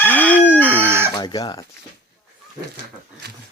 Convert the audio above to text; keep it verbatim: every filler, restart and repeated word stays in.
Oh my God.